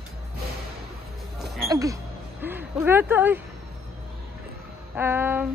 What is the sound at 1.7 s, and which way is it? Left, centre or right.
Speech, centre.